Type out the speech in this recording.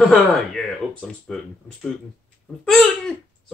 Yeah, oops, I'm spooting. I'm spooting. I'm spooting!